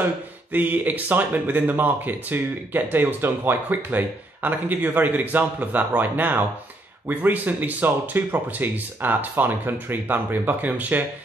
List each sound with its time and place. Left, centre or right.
0.5 s speech: right